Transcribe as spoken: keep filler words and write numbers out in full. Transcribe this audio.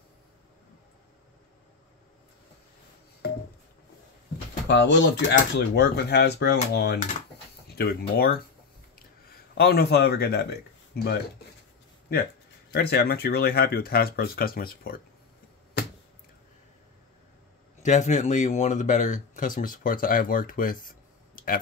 I would love to actually work with Hasbro on doing more. I don't know if I'll ever get that big, but yeah. I gotta say, I'm actually really happy with Hasbro's customer support. Definitely one of the better customer supports that I have worked with ever.